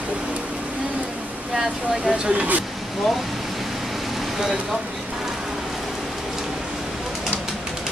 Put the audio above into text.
Yeah, it's really good. That's how you do. Well, you got enough.